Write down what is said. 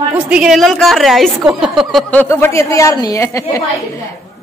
कुश्ती के लिए ललकार रहा है इसको, बट ये तैयार नहीं है।